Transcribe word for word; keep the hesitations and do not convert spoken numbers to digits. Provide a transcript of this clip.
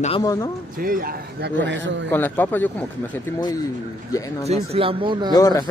Vamos, ¿no? Sí, ya, ya con eso. Ya. Con las papas yo como que me sentí muy lleno. Se no sé. Inflamó nada Luego más.